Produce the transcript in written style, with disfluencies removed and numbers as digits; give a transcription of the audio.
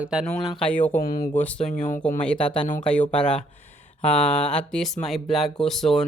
Tanong lang kayo kung gusto nyo, kung may itatanong kayo para at least mai-vlog ko soon.